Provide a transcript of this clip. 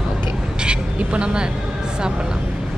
Okay, இப்போ நம்ம சாப்பிட்லாம்.